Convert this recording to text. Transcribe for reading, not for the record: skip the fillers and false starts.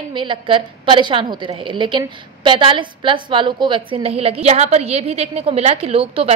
में लगकर परेशान होते रहे, लेकिन 45 प्लस वालों को वैक्सीन नहीं लगी। यहाँ पर यह भी देखने को मिला कि लोग तो